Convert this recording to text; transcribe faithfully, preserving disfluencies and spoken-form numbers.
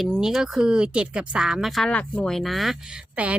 นี่ก็คือเจ็ดกับสามนะคะ หลักหน่วยนะ แต่